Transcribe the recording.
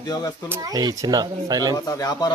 ఉద్యోగస్తులు, చిన్న సైలెన్స్. తర్వాత వ్యాపార.